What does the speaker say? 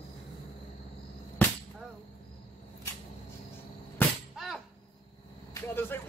Oh. Ah! God, this ain't.